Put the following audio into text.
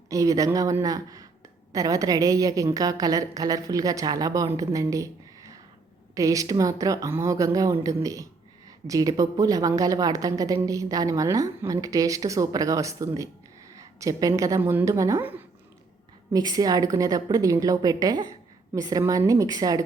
ఈ విధంగా ఉన్న తర్వాత రెడీ అయ్యాక ఇంకా కలర్ఫుల్గా చాలా బాగుంటుందండి. టేస్ట్ మాత్రం అమోఘంగా ఉంటుంది. జీడిపప్పు లవంగాలు వాడతాం కదండి, దానివల్ల మనకి టేస్ట్ సూపర్గా వస్తుంది. చెప్పాను కదా, ముందు మనం మిక్సీ ఆడుకునేటప్పుడు దీంట్లో పెట్టే మిశ్రమాన్ని మిక్సీ.